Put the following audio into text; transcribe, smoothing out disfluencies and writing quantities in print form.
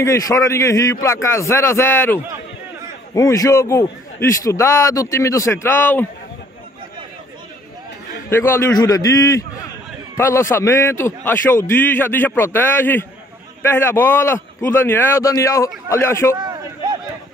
Ninguém chora, ninguém ri, placar 0-0. Um jogo estudado, time do Central. Chegou ali o Jurandir para o lançamento, achou o Dija, Dija protege, perde a bola pro Daniel, Daniel ali achou.